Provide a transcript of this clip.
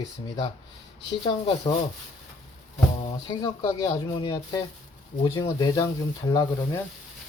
있습니다. 시장 가서 생선가게 아주머니한테 오징어 내장 좀 달라 그러면.